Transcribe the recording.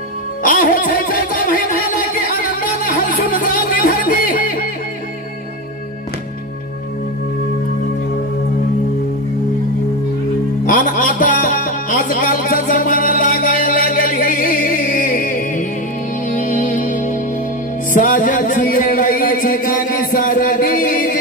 आहो चैत्राचा महिना आला की आनंदानं हर्षून जाते धरती. आणि आता आजकालचा जमाना लागायला लागली, साजाची येडाईची गाणी सारडी.